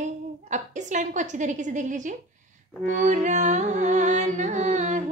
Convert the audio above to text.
अब इस लाइन को अच्छी तरीके से देख लीजिए। पुराना।